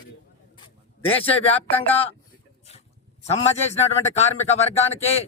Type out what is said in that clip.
దేశవ్యాప్తంగా సమ్మె చేసినటువంటి కార్మిక వర్గానికి.